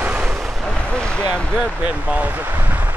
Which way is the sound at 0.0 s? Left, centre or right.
Right.